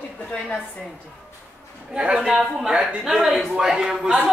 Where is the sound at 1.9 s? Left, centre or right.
Centre.